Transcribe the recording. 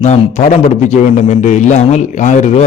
நாம் பாடம் படிப்பிக்க வேண்டும் என்று இல்லாமல் 1000 ரூபாய்.